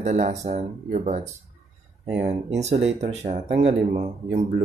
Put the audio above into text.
Kadalasan, earbuds. Ayun, insulator siya. Tanggalin mo yung blue.